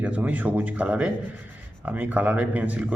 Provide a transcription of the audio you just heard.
তুমি সবুজ কালারে, আমি কালারে পেন্সিল।